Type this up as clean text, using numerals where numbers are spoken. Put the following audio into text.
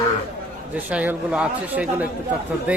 যে শাহিওয়ালগুলো আছে সেগুলো একটু তথ্য দেই।